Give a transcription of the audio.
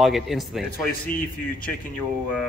Log it instantly. That's why you see if you check in your